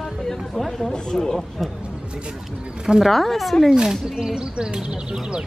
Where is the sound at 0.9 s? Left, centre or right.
Centre.